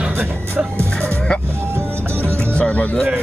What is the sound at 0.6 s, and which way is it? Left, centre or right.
Speech, right.